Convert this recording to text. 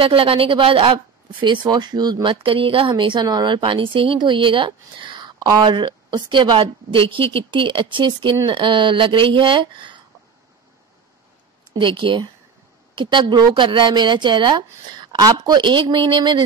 Pack लगाने के बाद आप face wash use मत करिएगा, हमेशा नॉर्मल पानी से ही धोइएगा। और उसके बाद देखिए कितनी अच्छी स्किन लग रही है, देखिए कितना ग्लो कर रहा है मेरा चेहरा। आपको एक महीने में।